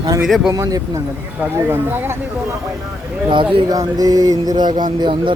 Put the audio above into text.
మనం ఇదే బొమ్మ అని చెప్పినాం కదా, రాజీవ్ గాంధీ, ఇందిరాగాంధీ అందరు.